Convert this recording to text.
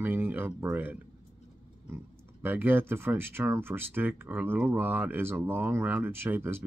Meaning of bread. Baguette, the French term for stick or little rod, is a long rounded shape that's